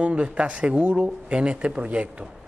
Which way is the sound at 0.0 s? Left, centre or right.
Right.